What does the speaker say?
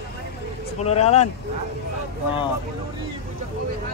10 realan. Oh.